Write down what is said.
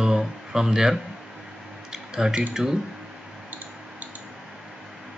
From there 32.